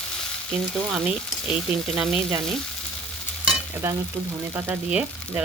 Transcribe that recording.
কিন্তু আমি এই তিনটে নামেই জানি। এবং একটু ধনে পাতা দিয়ে। যারা।